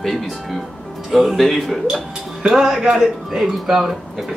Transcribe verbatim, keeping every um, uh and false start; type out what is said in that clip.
Baby scoop. Oh, baby food. I got it. Baby powder. Okay.